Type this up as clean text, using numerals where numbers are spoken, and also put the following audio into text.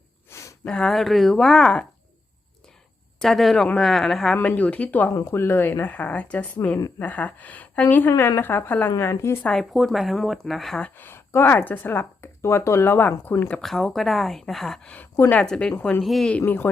นะคะหรือว่า จะเดินออกมานะคะ มันอยู่ที่ตัวของคุณเลยนะคะ Judgment นะคะ ทั้งนี้ทั้งนั้นนะคะ พลังงานที่ทรายพูดมาทั้งหมดนะคะ ก็อาจจะสลับตัวตนระหว่างคุณกับเขาก็ได้นะคะ คุณอาจจะเป็นคนที่มีคน